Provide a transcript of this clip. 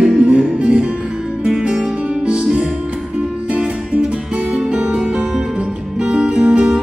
Век снег.